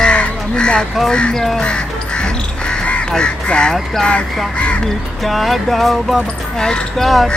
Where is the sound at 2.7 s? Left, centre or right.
Left.